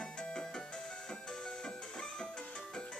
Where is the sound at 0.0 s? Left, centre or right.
Centre.